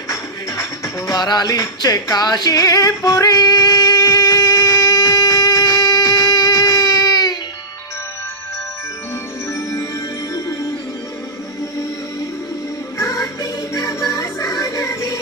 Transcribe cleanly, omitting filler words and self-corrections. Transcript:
వరాలిచ్చే Kashipuri. Karthika మాసాన.